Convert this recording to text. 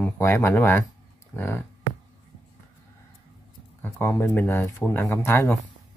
Khỏe mạnh các bạn. Đó. Các con bên mình là full ăn cắm thái luôn.